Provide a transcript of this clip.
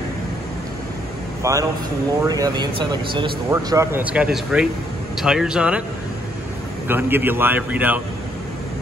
Vinyl flooring on the inside, like I said, it's the work truck, and it's got these great tires on it. Go ahead and give you a live readout.